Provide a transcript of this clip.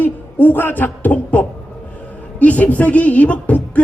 오가작통법, 20세기 이북 북괴.